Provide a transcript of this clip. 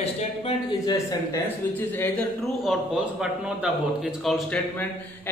A statement is a sentence which is either true or false but not the both. It's called statement.